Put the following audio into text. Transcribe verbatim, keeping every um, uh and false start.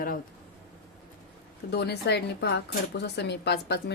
आहोत. तर दोन्ही साईडनी पहा, खरपूस असं मी पाच पाच.